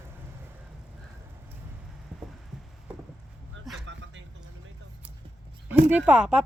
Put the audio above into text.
Hindi pa.